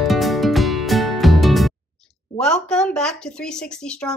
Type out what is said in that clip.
Welcome back to 360 Strong.